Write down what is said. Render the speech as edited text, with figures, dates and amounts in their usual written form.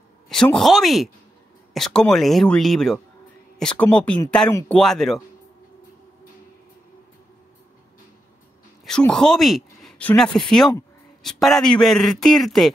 Es un hobby. Es como leer un libro. Es como pintar un cuadro. Es un hobby. Es una afición. Es para divertirte.